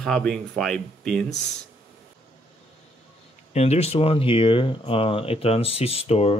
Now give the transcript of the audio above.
Having 5 pins. And there's one here, a transistor.